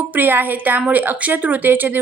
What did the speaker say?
प्रिय आहे. त्यामुळे अक्षय तृतीयेच्या.